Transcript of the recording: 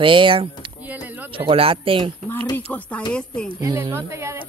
Fea. Chocolate. Más rico está este. El elote ya de